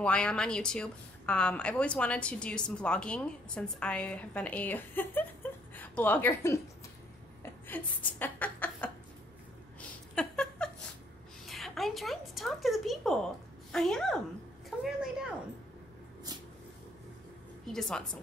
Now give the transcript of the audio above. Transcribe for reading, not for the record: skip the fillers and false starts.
Why I'm on YouTube. I've always wanted to do some vlogging since I have been a blogger. Stop. I'm trying to talk to the people. I am. Come here and lay down. He just wants some